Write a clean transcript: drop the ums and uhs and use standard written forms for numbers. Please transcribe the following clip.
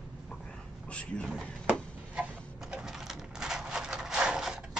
Excuse me.